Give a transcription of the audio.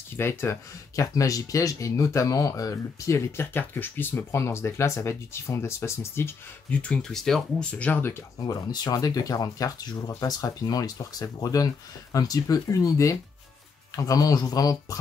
Qui va être carte magie piège, et notamment les pires cartes que je puisse me prendre dans ce deck là, ça va être du Typhon d'Espace Mystique, du Twin Twister ou ce genre de cartes. Donc voilà, on est sur un deck de 40 cartes, je vous le repasse rapidement l'histoire que ça vous redonne un petit peu une idée. Vraiment, on joue vraiment